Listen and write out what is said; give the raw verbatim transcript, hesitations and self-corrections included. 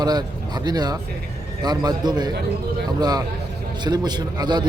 এক ভাগিনা, তার মাধ্যমে আমরা সেলিম হোসেন আজাদ।